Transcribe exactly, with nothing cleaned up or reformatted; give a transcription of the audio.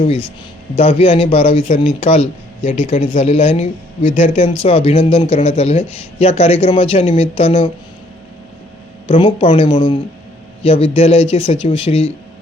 चोवीस दहावी आणि बारावीचा निकाल या ठिकाणी झालेला आहे आणि विद्यार्थ्यांचं अभिनंदन करण्यात आलेलं आहे. या कार्यक्रमाच्या निमित्तानं प्रमुख पाहुणे म्हणून या विद्यालयाचे सचिव श्री.